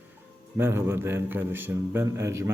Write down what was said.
Merhaba değerli kardeşlerim, ben Ercüment.